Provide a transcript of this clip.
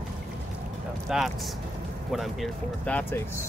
Now that's what I'm here for. That's a